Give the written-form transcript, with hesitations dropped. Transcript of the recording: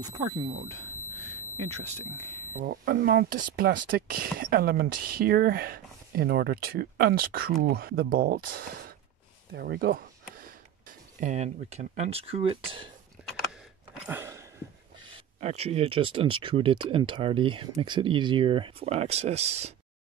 Parking mode. Interesting. We'll unmount this plastic element here in order to unscrew the bolt. There we go. And we can unscrew it. Actually, I just unscrewed it entirely. Makes it easier for access.